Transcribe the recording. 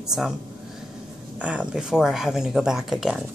Some before having to go back again.